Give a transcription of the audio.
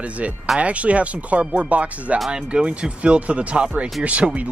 Is it. I actually have some cardboard boxes that I am going to fill to the top right here so we